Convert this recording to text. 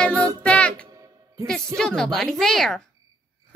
I look back, there's still nobody there.